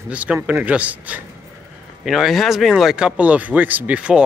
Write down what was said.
This company just, you know, it has been like a couple of weeks before.